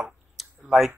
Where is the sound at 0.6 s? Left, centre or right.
Centre.